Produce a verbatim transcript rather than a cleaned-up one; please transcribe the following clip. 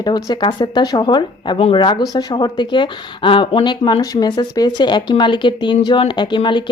এটা হচ্ছে কাসেত্তা শহর এবং রাগুসা শহর থেকে অনেক মানুষ মেসেজ পেয়েছে, একই মালিকের তিনজন, একই মালিকের।